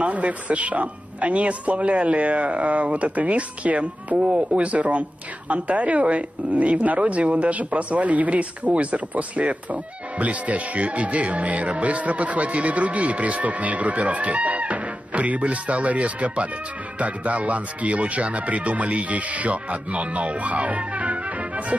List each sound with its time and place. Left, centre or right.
0.0 s speech: right